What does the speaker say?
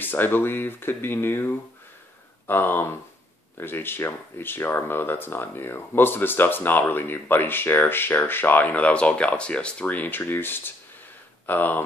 I believe, could be new. There's HDR mode, that's not new. Most of this stuff's not really new. Buddy Share, Share Shot, you know, that was all Galaxy S3 introduced.